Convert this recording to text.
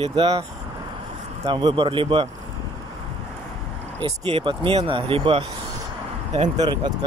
Еда. Там выбор либо Escape отмена, либо Enter.